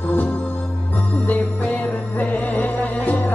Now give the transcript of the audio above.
De perder.